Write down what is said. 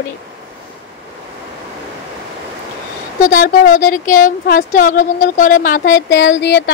তো তারপর ওদেরকে ফার্স্টে অগ্রমঙ্গল করে মাথায় তেল দিয়ে।